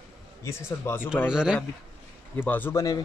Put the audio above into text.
ये इसके साथ बाजू बने हुए, ये ट्राउज़र है, ये बाजू बने हुए।